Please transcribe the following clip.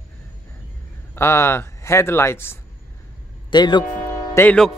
Headlights. They look.